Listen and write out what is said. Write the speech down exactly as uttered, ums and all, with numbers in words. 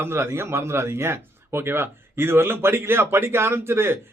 மறந்துடாதீங்க, மறந்துடாதீங்க. ஓகேவா? இது வரலும் படிக்கலையா? படிக்க ஆரம்பிச்சிரு.